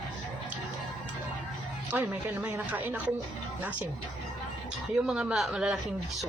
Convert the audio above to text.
Ay, may nakain akong nasim. Yung mga malalaking.